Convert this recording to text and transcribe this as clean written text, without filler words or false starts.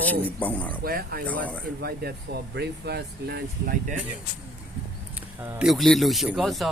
ရှင်တွေပေါင်းလာတော့ Where I was invited for breakfast, lunch like that. တရုတ်ကလေးလို့ရှုပ် Because.